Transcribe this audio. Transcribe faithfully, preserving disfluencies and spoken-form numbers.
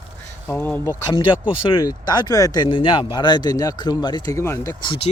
어, 뭐 감자꽃을 따줘야 되느냐 말아야 되냐 그런 말이 되게 많은데 굳이.